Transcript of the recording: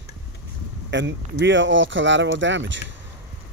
And we are all collateral damage.